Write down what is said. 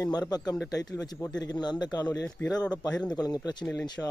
மறுபக்கம் டைட்டில் வச்சு போட்டிருக்கிறேன். அந்த காணொலியை பிறரோட பகிர்ந்து கொள்ளுங்க, பிரச்சனை இல்லை இன்ஷா.